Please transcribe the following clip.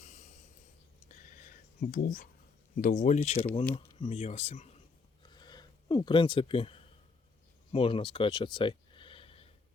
Був доволі червоном'ясим. Ну, в принципі, можна сказати, що цей.